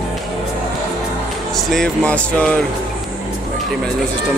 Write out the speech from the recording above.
Slave master, battery management system.